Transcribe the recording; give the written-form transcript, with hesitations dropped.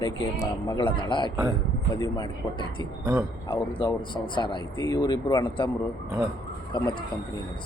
ಆಕೆ ಮಗಳದಾಳ, ಆಕೆ ಮದುವೆ ಮಾಡಿ ಕೊಟ್ಟೈತಿ. ಅವ್ರದ್ದು ಅವ್ರ ಸಂಸಾರ ಐತಿ. ಇವರಿಬ್ಬರು ಅಣ್ಣ ತಮ್ಮರು ಕಮ್ಮತಿ ಕಂಪ್ನಿ.